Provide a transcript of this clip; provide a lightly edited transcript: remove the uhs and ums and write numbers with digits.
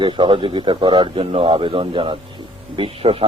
সহযোগিতা করার জন্য আবেদন জানাচ্ছি। বিশ্ব।